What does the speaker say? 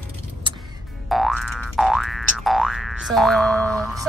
So